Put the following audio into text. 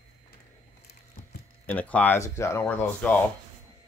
In the closet, because I don't know where those go.